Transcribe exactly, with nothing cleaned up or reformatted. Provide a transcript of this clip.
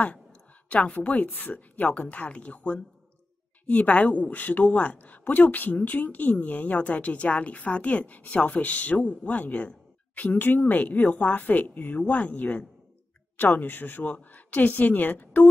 丈夫为此要跟她离婚。一百五十多万，不就平均一年要在这家理发店消费十五万元，平均每月花费逾万元。赵女士说，这些年都。